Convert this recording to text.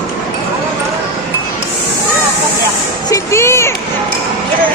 Siddhi.